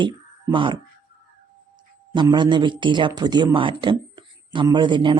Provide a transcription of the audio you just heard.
മാറും. നമ്മളെന്ന വ്യക്തിയിൽ ആ പുതിയ മാറ്റം നമ്മൾ തന്നെയാണ്.